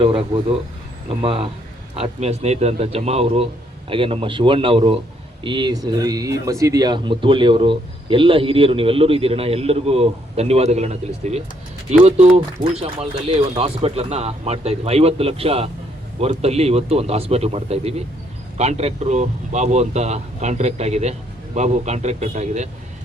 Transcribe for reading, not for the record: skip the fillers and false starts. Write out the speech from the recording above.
ಅವರಾಗ್ಬೋದು, ನಮ್ಮ ಆತ್ಮೀಯ ಸ್ನೇಹಿತರಂತ ಜಮಾ ಅವರು, ಹಾಗೆ ನಮ್ಮ ಶಿವಣ್ಣ ಅವರು, ಈ ಮಸೀದಿಯ ಮುತ್ತುವಳ್ಳಿಯವರು, ಎಲ್ಲ ಹಿರಿಯರು ನೀವೆಲ್ಲರೂ ಇದ್ದೀರಣ, ಎಲ್ಲರಿಗೂ ಧನ್ಯವಾದಗಳನ್ನು ತಿಳಿಸ್ತೀವಿ. ಇವತ್ತು ಪೂಲ್ಶಾ ಮಾಲ್ದಲ್ಲಿ ಒಂದು ಹಾಸ್ಪಿಟ್ಲನ್ನು ಮಾಡ್ತಾಯಿದ್ದೀವಿ. 50 ಲಕ್ಷ ವರ್ತಲ್ಲಿ ಇವತ್ತು ಒಂದು ಹಾಸ್ಪಿಟ್ಲ್ ಮಾಡ್ತಾಯಿದ್ದೀವಿ. ಕಾಂಟ್ರಾಕ್ಟ್ರು ಬಾಬು ಅಂತ ಕಾಂಟ್ರಾಕ್ಟ್ ಆಗಿದೆ, ಬಾಬು ಕಾಂಟ್ರಾಕ್ಟರ್ ಆಗಿದೆ.